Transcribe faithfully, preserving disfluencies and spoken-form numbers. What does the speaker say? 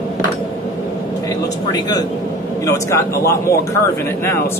Okay, it looks pretty good. You know, it's got a lot more curve in it now. So.